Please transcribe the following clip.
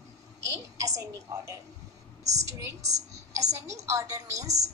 in ascending order. Students, ascending order means